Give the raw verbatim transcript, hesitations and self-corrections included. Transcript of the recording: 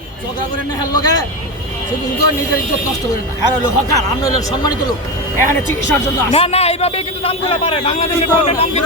ঝগড়া করে না হের লগে, শুধু শুধু নিজের ইজ্জত নষ্ট করেন না। হ্যাঁ হলো হকার, আমরা হলো সম্মানিত লোক, এখানে চিকিৎসার জন্য আসছি। না না, এইভাবে কিন্তু দামগুলো বাড়ে, বাংলাদেশের পণ্যের দাম কিন্তু।